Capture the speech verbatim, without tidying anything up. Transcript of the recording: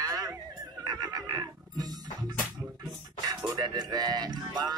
Udah deh, Bang.